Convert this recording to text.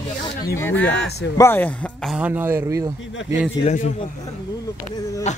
Ni bulla hace. Vaya, ah, nada de ruido. Bien en silencio.